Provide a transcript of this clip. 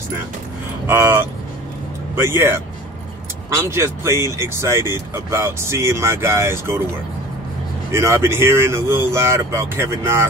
Now. But yeah, I'm just plain excited about seeing my guys go to work. You know, I've been hearing a little lot about Kevin Knox.